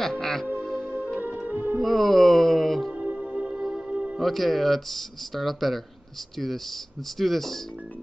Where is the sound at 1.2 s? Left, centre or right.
Right.